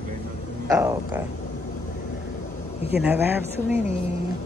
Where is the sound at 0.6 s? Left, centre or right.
Centre.